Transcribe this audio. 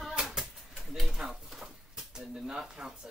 It didn't count. It did not count.